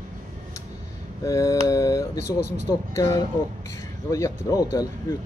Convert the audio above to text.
Vi sov som stockar och det var ett jättebra hotell.